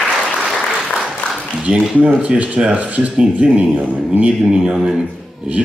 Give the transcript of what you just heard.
Dziękując jeszcze raz wszystkim wymienionym i niewymienionym, życzę.